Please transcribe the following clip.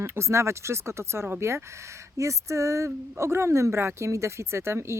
Uznawać wszystko to, co robię, jest ogromnym brakiem i deficytem. I